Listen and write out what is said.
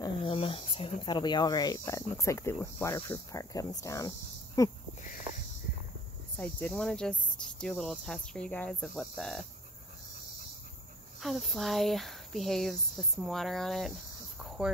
So I hope that'll be all right, but it looks like the waterproof part comes down. So I did want to just do a little test for you guys of how the fly behaves with some water on it. Of course.